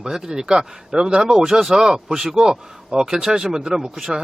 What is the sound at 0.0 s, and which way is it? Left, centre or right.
Speech, centre.